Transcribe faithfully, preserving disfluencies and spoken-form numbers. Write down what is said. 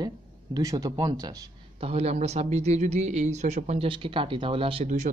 দুইশত পঞ্চাশ। তাহলে আমরা ছাব্বিশ দিয়ে যদি এই ছয়শো পঞ্চাশকে কাটি তাহলে আসে দুইশো।